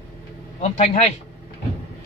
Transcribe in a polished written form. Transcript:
Âm thanh hay.